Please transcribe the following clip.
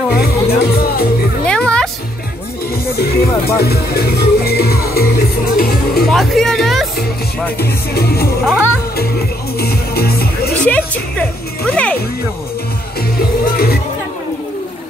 Ne var? Bunun içinde bir şey var bak. Bakıyoruz. Bak. Aha. Bir şey çıktı. Bu ne? Uyuyor bu.